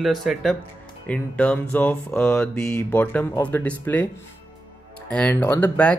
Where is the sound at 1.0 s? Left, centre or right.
Centre.